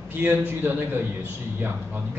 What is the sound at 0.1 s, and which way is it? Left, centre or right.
Speech, right.